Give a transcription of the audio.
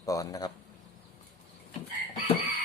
ก่อนนะครับ